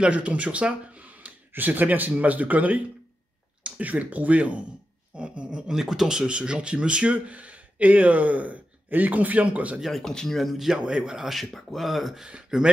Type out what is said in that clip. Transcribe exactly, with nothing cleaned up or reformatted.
Là, je tombe sur ça. Je sais très bien que c'est une masse de conneries. Je vais le prouver en, en, en écoutant ce, ce gentil monsieur. Et, euh, et il confirme, quoi. C'est-à-dire, il continue à nous dire, ouais, voilà, je sais pas quoi. Le mec.